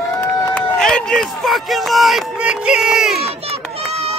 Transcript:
End his fucking life, Mickey!